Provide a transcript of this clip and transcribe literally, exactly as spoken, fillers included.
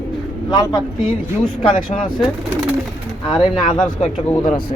লাল পাত্তির huge collection আছে, আর এমনি others কয়েকটা কবুতর আছে।